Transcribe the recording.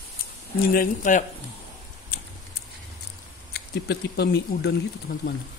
Ini kayak tipe-tipe mie udon gitu teman-teman.